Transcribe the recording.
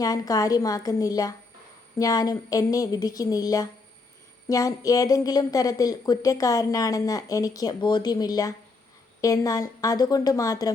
ഞാൻ കാര്യമാക്കുന്നില്ല. ഞാനും എന്നെ വിധിക്കുന്നില്ല. ഞാൻ ഏതെങ്കിലും തരത്തിൽ കുറ്റക്കാരനാണെന്ന് എനിക്ക് ബോധ്യമില്ല. എന്നാൽ അതുകൊണ്ട് മാത്രം.